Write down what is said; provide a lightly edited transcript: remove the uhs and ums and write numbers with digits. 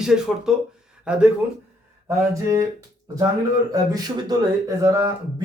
সেই শর্ত? দেখুন যে জাহাঙ্গীরনগর বিশ্ববিদ্যালয়ে যারা